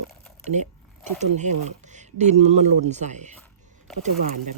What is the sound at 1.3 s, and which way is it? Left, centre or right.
Speech, right.